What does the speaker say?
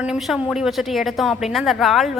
நிமிஷம் மூடி வச்சுட்டு எடுத்தோம் அப்படின்னா அந்த இறால்.